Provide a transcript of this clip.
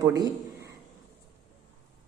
പൊടി.